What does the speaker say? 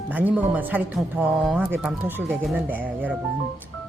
많이 먹으면 살이 통통하게 밤토실 되겠는데 여러분.